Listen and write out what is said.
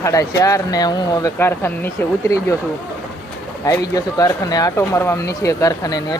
4:30 ને હું હવે કારખાને નીચે ઉતરી ગયો છું, આવી ગયો છું કારખાને આટો મારવા નીચે કારખાને.